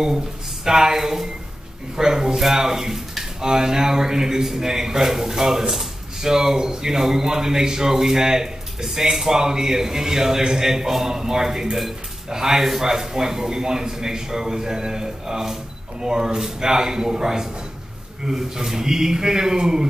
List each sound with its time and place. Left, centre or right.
0.7 s speech: centre